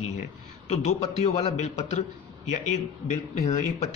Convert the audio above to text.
है। तो दो पत्तियों वाला बेलपत्र या एक पत्ती।